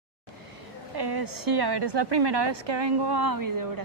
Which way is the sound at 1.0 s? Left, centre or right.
Right.